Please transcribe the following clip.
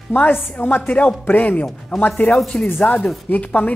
Mas é um material premium, é um material utilizado em equipamentos